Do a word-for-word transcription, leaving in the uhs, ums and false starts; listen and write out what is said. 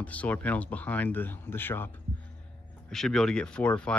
The solar panels behind the, the shop. I should be able to get four or five.